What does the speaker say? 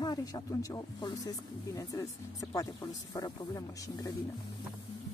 Mare și atunci o folosesc, bineînțeles, se poate folosi fără problemă și în grădină.